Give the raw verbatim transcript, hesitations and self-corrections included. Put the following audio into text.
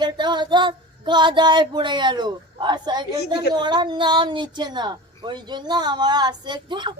সাইকেলটা হঠাৎ কাদায় পড়ে গেল, আর সাইকেলটা নড়ার নাম নিচ্ছে না, ওই জন্য আমার আসতে একটু।